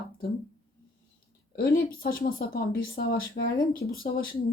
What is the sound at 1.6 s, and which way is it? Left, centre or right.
Speech, left.